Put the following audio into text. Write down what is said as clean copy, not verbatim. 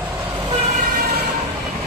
(no speech)